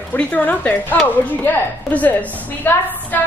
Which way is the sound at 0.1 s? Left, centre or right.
Left.